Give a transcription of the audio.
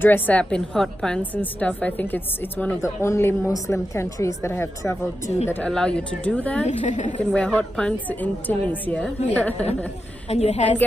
Dress up in hot pants and stuff. I think it's one of the only Muslim countries that I have traveled to that allow you to do that. You can wear hot pants in Tunisia. Yeah. And your hair.